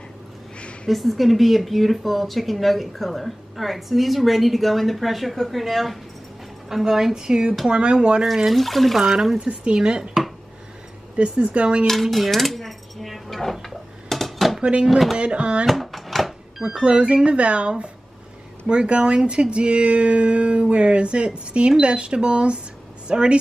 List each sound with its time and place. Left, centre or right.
0.8 s speech: centre; by 8.2 s right
8.5 s speech: centre
9.5 s speech: right
11.1 s speech: right
11.9 s dishes: centre
14.6 s speech: right
14.9 s speech: centre
15.1 s speech: right
15.6 s a sound: centre
16.6 s speech: right